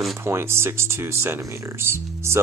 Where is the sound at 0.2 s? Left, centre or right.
Right.